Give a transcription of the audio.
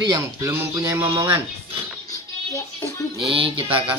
Yang belum mempunyai momongan. Ini kita kasih.